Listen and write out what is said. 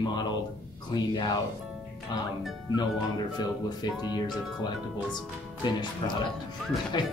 Remodeled, cleaned out, no longer filled with 50 years of collectibles, finished product. Right?